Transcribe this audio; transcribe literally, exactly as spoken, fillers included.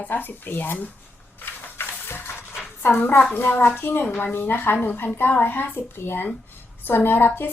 เก้าสิบ เหรียญ สำหรับแนวรับที่ หนึ่ง วันนี้นะคะ หนึ่งพันเก้าร้อยห้าสิบ เหรียญ ส่วนแนวรับที่